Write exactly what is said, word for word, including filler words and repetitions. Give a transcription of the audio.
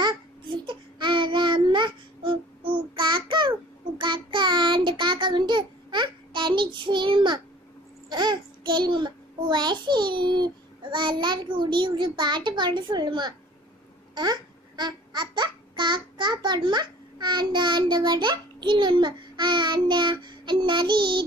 சொல்லிட்டு அந்த அம்மா உ- உ காக்கா உ காக்கா அந்த காக்கா வந்து ஆ தண்ணி சொல்லுமா. ஆ கேளுங்கம்மா, உன் வயசு எல்லாருக்கும் உடி ஒரு பாட்டு பாட சொல்லுமா. ஆ ஆ, அப்ப காக்கா பாடுமா, அந்த அந்த வடை கீழே அந்த அந்த நரி.